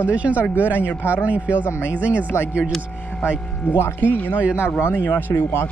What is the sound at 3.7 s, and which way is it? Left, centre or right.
Speech, left.